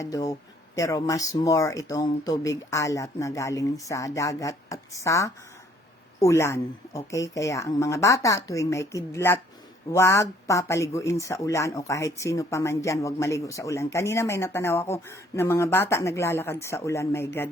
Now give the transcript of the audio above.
Pero mas more itong tubig alat na galing sa dagat at sa ulan. Okay? Kaya ang mga bata, tuwing may kidlat, huwag papaliguin sa ulan o kahit sino pa man dyan, huwag maligo sa ulan. Kanina may natanaw ako ng mga bata naglalakad sa ulan. My God.